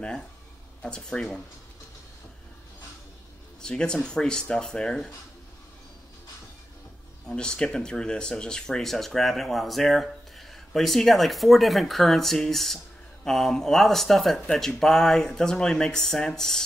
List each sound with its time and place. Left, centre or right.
0.8 s speech: centre
3.6 s speech: centre
7.2 s speech: centre